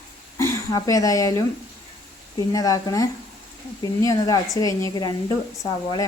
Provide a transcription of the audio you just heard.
അപ്പോൾ ഏതായാലും പിന്നെ ഇതാക്കണേ, പിന്നെ ഒന്ന് തിളച്ച് കഴിഞ്ഞേക്ക് 2 സവോള.